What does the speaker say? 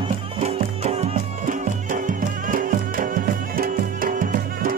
(no speech)